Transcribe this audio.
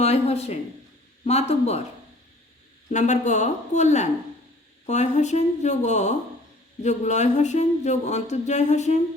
লয় হোসেন, মাতব্বর। নাম্বার গ, কল্যাণ। কয় হোসেন যোগ অ যোগ লয় হোসেন যোগ অন্তর্জয় হোসেন।